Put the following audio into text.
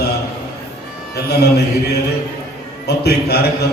ಎಲ್ಲ ನನ್ನ ಹಿರಿಯರೇ ಮತ್ತು ಈ ಕಾರ್ಯಕ್ರಮ.